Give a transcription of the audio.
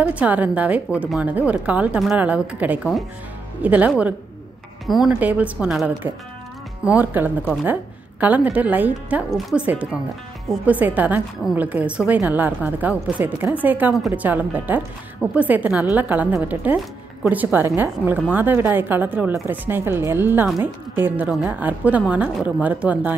சாறு இருந்தாவே போதுமானது. ஒரு 1/4 டம்ளர் அளவுக்கு கிடைக்கும். இதில் ஒரு 3 டேபிள் ஸ்பூன் அளவுக்கு மோர் கலந்துக்கோங்க. கலந்துட்டு லைட்டாக உப்பு சேர்த்துக்கோங்க. உப்பு சேர்த்தா தான் உங்களுக்கு சுவை நல்லாயிருக்கும். அதுக்காக உப்பு சேர்த்துக்கிறேன். சேர்க்காம குடித்தாலும் பெட்டர். உப்பு சேர்த்து நல்லா கலந்து விட்டுட்டு குடிச்சு பாருங்கள். உங்களுக்கு மாதவிடாய் காலத்தில் உள்ள பிரச்சனைகள் எல்லாமே தீர்ந்துடுங்க. அற்புதமான ஒரு மருத்துவம் தான்.